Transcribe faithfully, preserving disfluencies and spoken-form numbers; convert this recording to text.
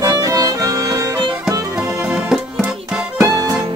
(no speech)